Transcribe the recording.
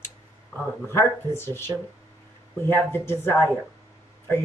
Well, in the heart position, we have the desire. Are you